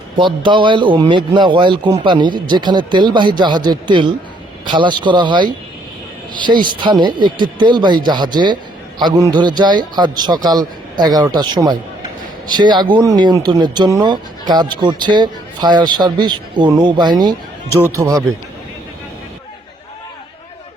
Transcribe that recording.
Padma oil ও মেঘনা oil কোম্পানির যেখানে তেলবাহী জাহাজের তেল খালাস করা হয়, সেই স্থানে একটি তেলবাহী জাহাজে আগুন ধরে যায় আজ সকাল 11টার সময়। সেই আগুন নিয়ন্ত্রণের জন্য কাজ করছে ফায়ার সার্ভিস ও নৌবাহিনী যৌথভাবে।